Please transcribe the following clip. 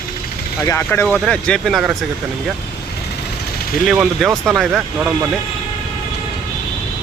ಹಾಗೆ ಆ ಕಡೆ ಹೋದರೆ JP ನಗರ ಸಿಗುತ್ತೆ ನಿಮಗೆ. ಇಲ್ಲಿ ಒಂದು ದೇವಸ್ಥಾನ ಇದೆ, ನೋಡೋಣ ಬನ್ನಿ.